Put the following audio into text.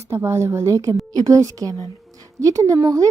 Ставали великими і близькими. Діти не могли.